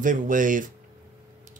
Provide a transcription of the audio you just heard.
Vaporwave.